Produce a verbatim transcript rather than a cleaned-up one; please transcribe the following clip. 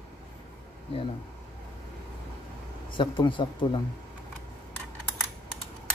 Yan o. Saktong-sakto lang.